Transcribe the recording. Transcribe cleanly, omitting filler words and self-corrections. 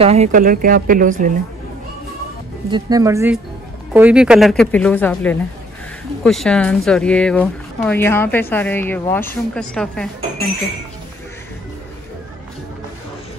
चाहे कलर के आप पिलोज़ ले लें, जितने मर्ज़ी कोई भी कलर के पिलोज़ आप ले लें, कुशन्स और ये वो। और यहाँ पे सारे ये वॉशरूम का स्टफ़ है इनके।